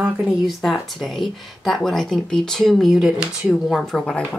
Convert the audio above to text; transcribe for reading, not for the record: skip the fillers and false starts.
Not going to use that today. That would, I think, be too muted and too warm for what I want.